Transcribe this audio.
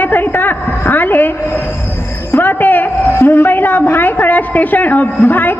करिता आले व ते मुंबईला भायखळा स्टेशन.